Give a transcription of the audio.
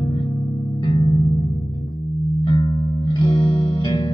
(no speech)